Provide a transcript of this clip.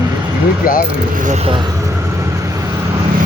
26.